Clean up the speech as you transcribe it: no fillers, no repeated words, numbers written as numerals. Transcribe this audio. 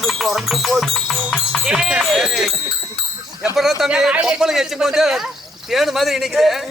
குறைஞ்சு போச்சு. எப்படா தம்பி பொம்பளைங்க எச்சி போஞ்சா தேனு மாதிரி இனிக்குது.